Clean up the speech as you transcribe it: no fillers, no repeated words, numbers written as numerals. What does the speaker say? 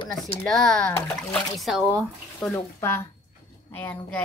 Na sila. Yung isa oh, tulog pa. Ayan guys.